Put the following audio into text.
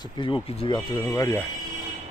В переулке 9 января.